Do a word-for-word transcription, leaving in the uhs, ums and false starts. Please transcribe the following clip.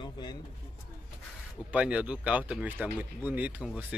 Estão vendo? O painel do carro também está muito bonito, como vocês